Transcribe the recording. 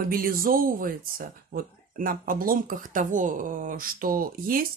Мобилизовывается вот на обломках того, что есть.